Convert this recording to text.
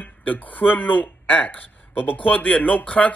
The criminal acts. But because there are no consequences.